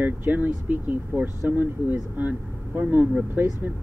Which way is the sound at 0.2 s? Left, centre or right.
Right.